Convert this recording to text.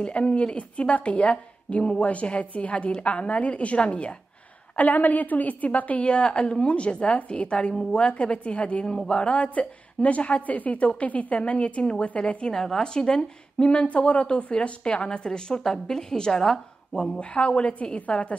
الأمنية الاستباقية لمواجهة هذه الأعمال الإجرامية. العملية الاستباقية المنجزة في إطار مواكبة هذه المباراة نجحت في توقيف 38 راشدا ممن تورطوا في رشق عناصر الشرطة بالحجارة ومحاولة إثارة.